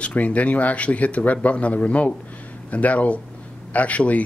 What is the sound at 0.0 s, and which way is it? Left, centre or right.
Speech, left.